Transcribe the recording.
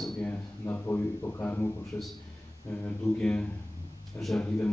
Sobie napoju i pokarmu poprzez długie, żarliwe.